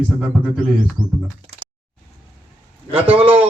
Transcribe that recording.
ఈ సందర్భంగా తెలియజేసుకుంటున్నాను. గతంలో.